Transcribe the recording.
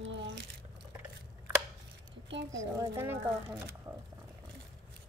So we're gonna go ahead and close that again.